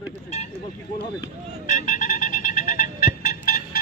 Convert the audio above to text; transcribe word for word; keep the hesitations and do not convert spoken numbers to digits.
রেখেছে, এ বল কি গোল হবে?